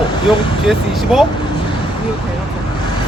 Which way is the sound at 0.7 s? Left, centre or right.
Centre.